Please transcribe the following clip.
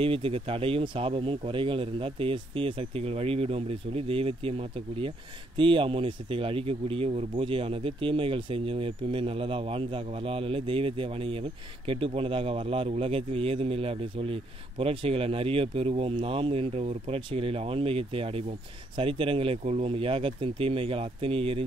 தெய்வத்துக்கு தடையும் சாபமும் குறைகள் இருந்தால் தீய சக்திகள் வழிவிடும் அப்படின்னு சொல்லி தெய்வத்தையும் மாற்றக்கூடிய தீய அமோனிய சக்திகள் அழிக்கக்கூடிய ஒரு பூஜையானது. தீமைகள் செஞ்சவங்க எப்பயுமே நல்லதாக வாழ்ந்ததாக வரலாறு இல்லை. தெய்வத்தை வணங்கியவன் கெட்டு போனதாக வரலாறு உலகத்தில் ஏதும் இல்லை அப்படின்னு சொல்லி புரட்சிகளை நிறைய பெறுவோம் நாம் என்ற ஒரு புரட்சிகளில் ஆன்மீகத்தை அடைவோம், சரித்திரங்களை கொள்வோம். யாகத்தின் தீமைகள் அத்தனை எரிஞ்சு.